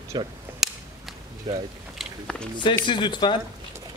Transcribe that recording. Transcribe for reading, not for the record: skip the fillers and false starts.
Çak. Çak. Sessiz lütfen.